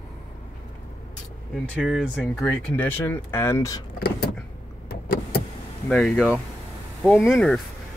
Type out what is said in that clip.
Interior is in great condition, and there you go, full moonroof.